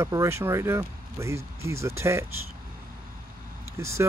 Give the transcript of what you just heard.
Separation right there, but he's attached himself.